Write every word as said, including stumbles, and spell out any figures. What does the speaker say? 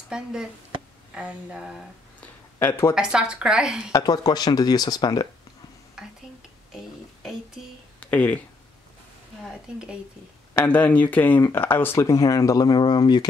Suspend it, and uh, At what I start to cry. At what question did you suspend it? I think eighty. eighty. Yeah, I think eighty. And then you came, I was sleeping here in the living room, you came.